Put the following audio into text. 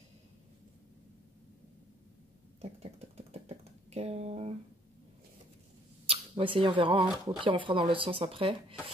Tac, tac, tac, tac, tac, tac, tac. On va essayer, on verra. Hein. Au pire, on fera dans l'autre sens après.